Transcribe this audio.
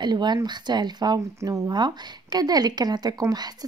ألوان مختلفة ومتنوعة. كذلك كنعطيكم حتى.